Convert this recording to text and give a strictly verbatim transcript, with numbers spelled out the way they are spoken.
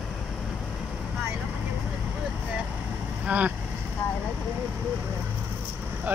ถ่ายแล้วมันยังมืดมืดเลย อ่า ถ่ายแล้วยังมืดมืดเลย